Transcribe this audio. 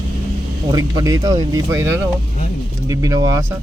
Urig pa dito, hindi pa inano, hindi binawasan.